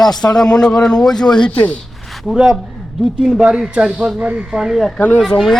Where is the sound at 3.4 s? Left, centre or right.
Centre.